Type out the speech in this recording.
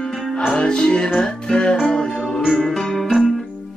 初めての夜。